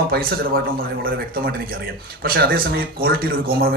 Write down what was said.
പൈസ ചിലവായിട്ടുണ്ടെന്ന് വളരെ വ്യക്തമായിട്ട് എനിക്കറിയാം. പക്ഷേ അതേസമയം ക്വാളിറ്റിയിൽ ഒരു കോംപ്രമൈസ്.